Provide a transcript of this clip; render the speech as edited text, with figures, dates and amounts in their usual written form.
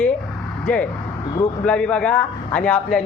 जय. ग्रुपला बी बघा आणि आपल्या.